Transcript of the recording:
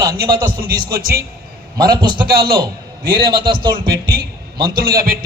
అన్య మతస్థులు తీసుకొచ్చి మన పుస్తకాల్లో వేరే మతస్థులను పెట్టి మంత్రులుగా పెట్టి.